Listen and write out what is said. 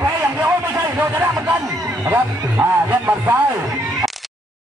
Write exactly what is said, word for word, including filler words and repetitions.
พ้อย่างเดียวไม่ใช่โดนชนะเหมือนกันนะครับอ่าแย่งหมัดซ้าย